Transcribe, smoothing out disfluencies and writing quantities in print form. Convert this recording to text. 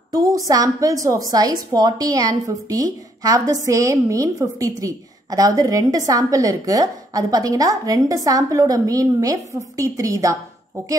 Two samples of size 40 and 50 have the same mean 53. அதாவது ரெண்டு sample இருக்கு, அது பார்த்தீங்கன்னா ரெண்டு சாம்பிளோட மீனுமே 53 தான். ஓகே.